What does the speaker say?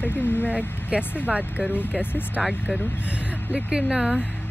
कि मैं कैसे बात करूं, कैसे स्टार्ट करूं, लेकिन।